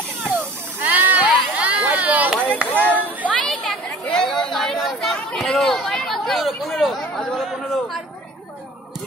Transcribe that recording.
15 15 15।